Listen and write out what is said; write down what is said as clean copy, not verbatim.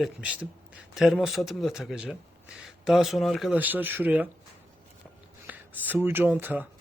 Etmiştim. Termostatımı da takacağım. Daha sonra arkadaşlar, şuraya sıvı conta.